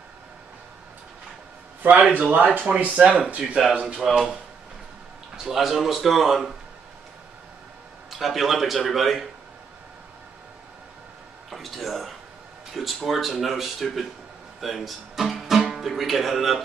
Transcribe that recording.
Friday, July 27th, 2012. July's almost gone. Happy Olympics, everybody. Just good sports and no stupid things. Big weekend heading up.